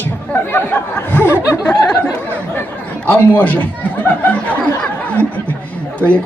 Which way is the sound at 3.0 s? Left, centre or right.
Left.